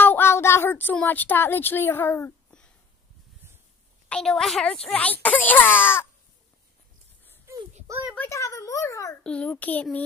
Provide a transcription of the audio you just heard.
Ow, ow, that hurt so much. That literally hurt. I know it hurts, right? Well, you're about to have a more hurt. Look at me.